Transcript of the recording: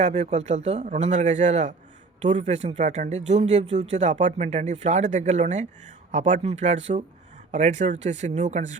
50 కొలతలతో 200 గజాల తూర్పు ఫేసింగ్ ఫ్లాట్ అండి. జూమ్ చేసి చూసేది అపార్ట్మెంట్ అండి. ఫ్లాట్ దగ్గరలోనే apartment flats, right side వచ్చేసి న్యూ కన్స్ట్రక్షన్.